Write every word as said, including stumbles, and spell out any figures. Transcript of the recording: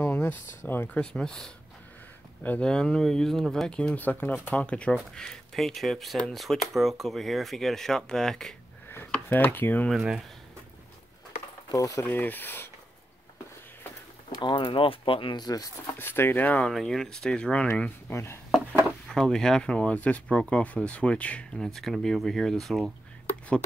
On this on Christmas, and then we were using the vacuum, sucking up Tonka truck paint chips, and the switch broke over here. If you get a shop vac vacuum, and the both of these on and off buttons just stay down, the unit stays running. What probably happened was this broke off of the switch, and it's gonna be over here, this little flip.